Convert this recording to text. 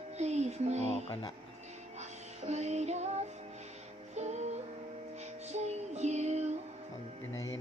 Oh, kana. Afraid of losing you. Mag